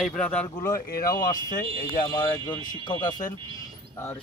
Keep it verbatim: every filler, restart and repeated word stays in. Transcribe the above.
এই ব্রাদারগুলো এরাও আসছে। এই যে আমার একজন শিক্ষক আছেন আর।